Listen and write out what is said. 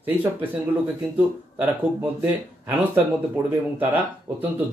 সেই সব পেশেন্টগুলোকে কিন্তু তারা খুব মধ্যে হেনস্থার মধ্যে পড়বে এবং তারা অত্যন্ত।